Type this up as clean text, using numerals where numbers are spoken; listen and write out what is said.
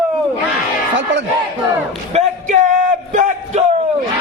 ಬೇಕೇ ಬೇಕು.